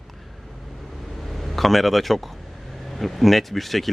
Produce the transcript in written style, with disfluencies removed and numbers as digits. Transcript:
Kamerada çok net bir şekilde.